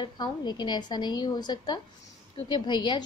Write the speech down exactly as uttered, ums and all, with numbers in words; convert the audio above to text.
खाऊं, लेकिन ऐसा नहीं हो सकता क्योंकि भैया।